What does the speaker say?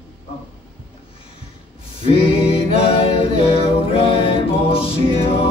Final de una emoción.